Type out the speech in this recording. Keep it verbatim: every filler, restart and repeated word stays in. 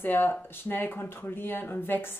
Sehr schnell kontrollieren und wechseln.